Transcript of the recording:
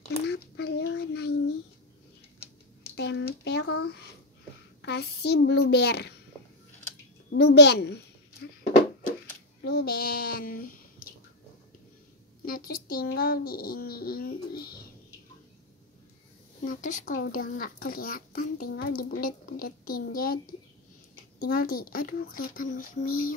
Kenapa Leona ini? Tempel, kasih blue band. Nah, terus tinggal di ini. Nah, terus kalau udah nggak kelihatan tinggal dibulet-buletin, jadi tinggal di, aduh kelihatan mio.